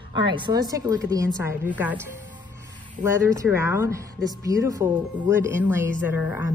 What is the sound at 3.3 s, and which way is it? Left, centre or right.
Speech, centre.